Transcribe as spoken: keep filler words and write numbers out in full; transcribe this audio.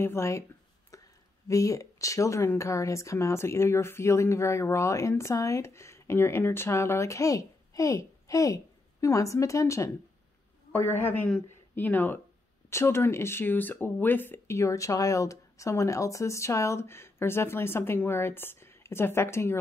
Light. The children card has come out. So either you're feeling very raw inside and your inner child are like, hey, hey, hey, we want some attention. Or you're having, you know, children issues with your child, someone else's child. There's definitely something where it's, it's affecting your